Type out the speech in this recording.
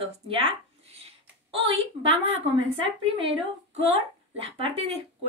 ¿Ya? Hoy vamos a comenzar primero con las partes de